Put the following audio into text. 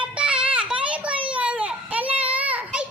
அப்பா கை போயிடுவாங்க எல்லாம்.